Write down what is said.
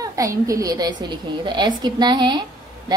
Time के लिए, तो ऐसे लिखेंगे। तो एस कितना है?